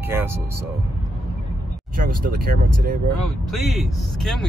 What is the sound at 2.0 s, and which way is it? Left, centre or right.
Speech, right.